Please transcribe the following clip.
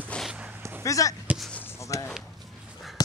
Visit.